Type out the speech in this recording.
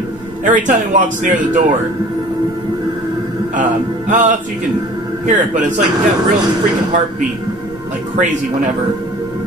Every time he walks near the door. I don't know if you can hear it, but it's like got a real freaking heartbeat, like crazy whenever.